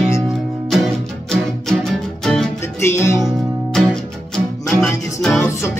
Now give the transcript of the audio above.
The thing, my mind is now so.